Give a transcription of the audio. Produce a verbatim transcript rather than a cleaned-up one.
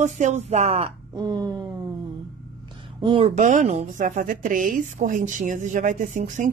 Você usar um, um urbano, você vai fazer três correntinhas e já vai ter cinco centímetros.